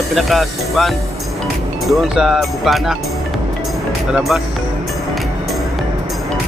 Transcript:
Pinakaspan doon sa Bukana sa labas.